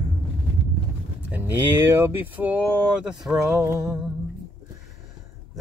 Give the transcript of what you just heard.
And kneel before the throne.